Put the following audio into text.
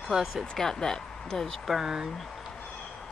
Plus it's got those burn.